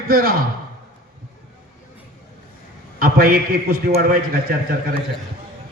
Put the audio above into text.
रहा. आपा एक एक कुस्ती वाढवायची का चार चार करायच्या का?